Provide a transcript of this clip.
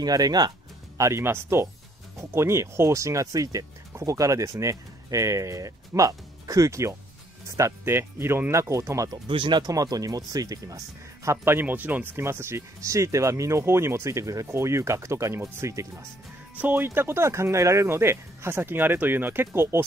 枯れがありますと、ここに胞子がついて、ここからですね、空気を伝っていろんなトマト、無事なトマトにもついてきます。葉っぱにもちろんつきますし、強いては実の方にもついてくる、こういうガクとかにもついてきます。そういったことが考えられるので、葉先枯れというのは結構